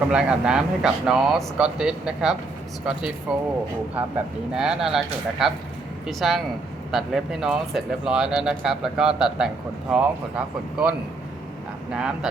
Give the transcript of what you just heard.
กำลังอาบน้ำให้กับน้องสกอตติชนะครับสกอตติโฟหูพับแบบนี้นะน่ารักอยู่นะครับ พี่ช่างตัดเล็บให้น้องเสร็จเรียบร้อยแล้วนะครับ แล้วก็ตัดแต่งขนท้องขนเท้าขนก้น อาบน้ำตัด